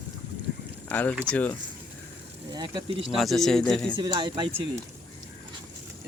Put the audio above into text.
আরো কিছু একটা 30 মাছ আছে, এই দেখেন। পাইছি।